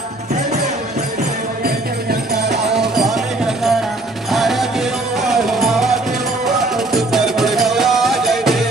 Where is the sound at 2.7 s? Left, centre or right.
Centre.